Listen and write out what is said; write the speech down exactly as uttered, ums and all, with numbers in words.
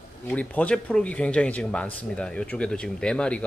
우리 버젯 frog이 굉장히 지금 많습니다. 이쪽에도 지금 네 마리가.